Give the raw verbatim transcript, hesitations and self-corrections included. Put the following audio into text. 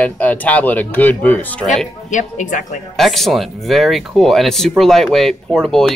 a tablet a good boost, right? Yep, yep, exactly. Excellent. Very cool. And it's super lightweight, portable.